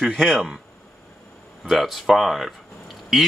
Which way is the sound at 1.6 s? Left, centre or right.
Centre.